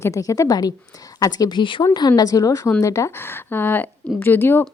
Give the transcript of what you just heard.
খেতে খেতে বাড়ি। আজকে ভীষণ ঠান্ডা ছিল সন্ধ্যেটা, যদিও।